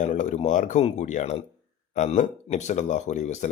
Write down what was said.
ഒരു മാർഗവും കൂടിയാണ് അന്ന് നബി സല്ലല്ലാഹു അലൈഹി വസല്ലം.